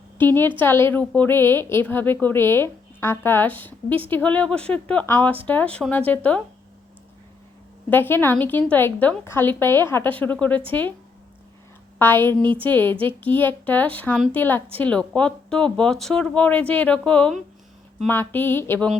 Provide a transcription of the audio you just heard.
টিনের চালের উপরে এভাবে করে আকাশ, বৃষ্টি হলে অবশ্য একটু আওয়াজটা শোনা যেত। দেখেন আমি কিন্তু একদম খালি পায়ে হাঁটা শুরু করেছি। পায়ের নিচে যে কি একটা শান্তি লাগছিল, কত বছর পরে যে এরকম মাটি এবং